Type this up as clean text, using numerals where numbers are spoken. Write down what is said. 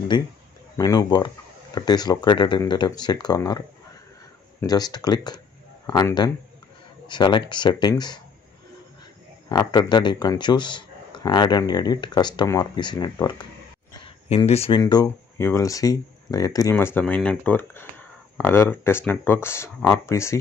The menu bar that is located in the left side corner. Just click and then select settings. After that you can choose add and edit custom RPC network. In this window you will see the Ethereum as the main network, other test networks, RPC.